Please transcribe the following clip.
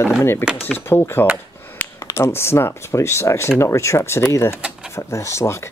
At the minute, because his pull cord hasn't snapped, but it's actually not retracted either. In fact, they're slack.